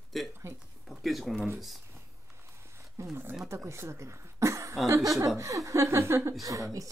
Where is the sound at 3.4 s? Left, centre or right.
Right.